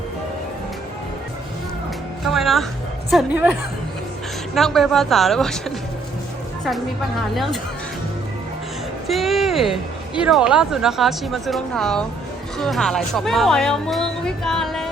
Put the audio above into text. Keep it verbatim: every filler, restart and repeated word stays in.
ทำไมนะ ฉันมีปัญหา นั่งไปภาษาแล้วบอกฉัน ฉันมีปัญหาเรื่อง พี่อีดอกล่าสุดนะคะ ชีมาซื้อรองเท้า คือหาหลายช็อป ไม่ มาก ไหวอ่ะมึงพิการแล้ว